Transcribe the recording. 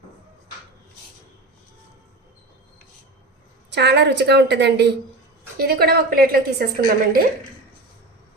చాలా రుచిగా ఉంటుందండి. ఇది కూడా ఒక ప్లేట్లోకి తీసేసుకుందామండి.